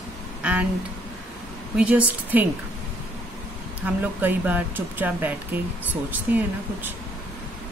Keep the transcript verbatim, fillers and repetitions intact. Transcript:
And we just think. हम लोग कई बार चुपचाप बैठ के सोचते हैं ना कुछ।